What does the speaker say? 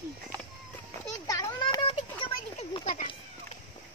তুই দাঁড়াও না, আমি ওদিকে যাবো, এদিকে গুকাটা।